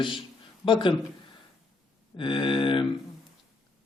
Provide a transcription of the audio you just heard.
Bakın.